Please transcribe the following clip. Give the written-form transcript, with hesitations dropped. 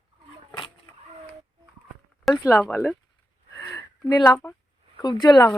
লাফালো, নে লাফা, খুব জোর লাফা।